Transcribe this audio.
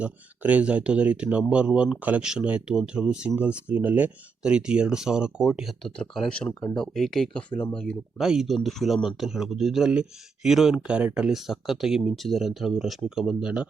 Craze ಆಯಿತು. ಅದೇ ರೀತಿ ನಂಬರ್ 1 ಕಲೆಕ್ಷನ್ ಆಯಿತು ಅಂತ ಹೇಳ್ಬೋದು ಸಿಂಗಲ್ ಸ್ಕ್ರೀನಲ್ಲೇ. ಅದೇ ರೀತಿ 2000 ಕೋಟಿ ಹತ್ತತ್ರ ಕಲೆಕ್ಷನ್ ಕಂಡ ಏಕೈಕ ಫಿಲಮ್ ಆಗಿಯೂ ಕೂಡ ಇದೊಂದು ಫಿಲಮ್ ಅಂತ ಹೇಳ್ಬೋದು. ಇದರಲ್ಲಿ ಹೀರೋಯಿನ್ ಕ್ಯಾರೆಕ್ಟ್ರಲ್ಲಿ ಸಖತ್ತಾಗಿ ಮಿಂಚಿದ್ದಾರೆ ಅಂತ ಹೇಳ್ಬೋದು ರಶ್ಮಿಕಾ ಮಂದಣ್ಣ.